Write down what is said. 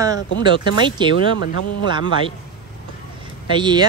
cũng được thêm mấy triệu nữa, mình không làm vậy. Tại vì.